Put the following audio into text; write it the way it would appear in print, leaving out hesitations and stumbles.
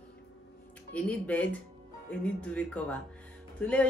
A neat bed, a neat duvet cover. To lay.